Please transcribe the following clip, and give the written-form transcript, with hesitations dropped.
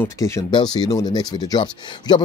Notification bell so you know when the next video drops. Drop a